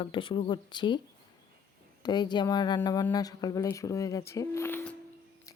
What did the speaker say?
ব্লগটা শুরু করছি। তো এই যে আমার রান্নাবান্না সকালবেলায় শুরু হয়ে গেছে।